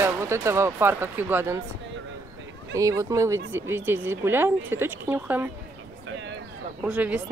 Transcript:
Вот этого парка Kew Gardens. И вот мы везде здесь гуляем, цветочки нюхаем. Уже весна.